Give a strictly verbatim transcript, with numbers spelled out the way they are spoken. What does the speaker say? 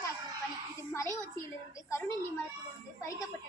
பனி. இது மலை உச்சியிலிருந்து கருநெல்லி மரத்திலிருந்து பறிக்கப்பட்டது.